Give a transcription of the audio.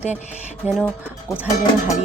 যেন কোথায় যেন হারিয়ে।